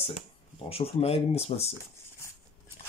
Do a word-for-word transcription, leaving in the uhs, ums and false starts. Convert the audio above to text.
C. Donc شوفوا معايا بالنسبة لل C.